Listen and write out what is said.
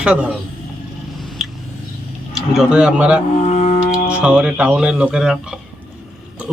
অসাধারণ। যতই আপনারা শহরে টাউনের লোকেরা।